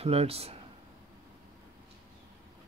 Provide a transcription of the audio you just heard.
Let's.